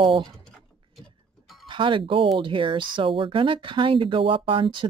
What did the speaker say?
Pot of gold here. So we're going to kind of go up onto